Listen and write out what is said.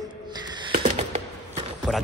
Por aquí.